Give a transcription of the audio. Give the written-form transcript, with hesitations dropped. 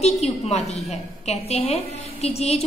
की उपमा दी है। कहते हैं कि ये जो